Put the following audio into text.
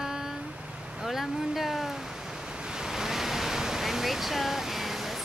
Hola mundo. I'm Rachel, and this